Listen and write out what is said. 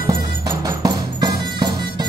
(no speech)